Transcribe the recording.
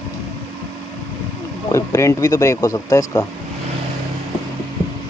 कोई प्रिंट भी तो ब्रेक हो सकता है इसका।